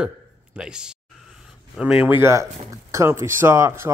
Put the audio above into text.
Nice. I mean, we got comfy socks.